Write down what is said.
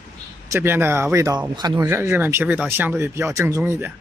这边的味道，汉中热面皮味道相对比较正宗一点。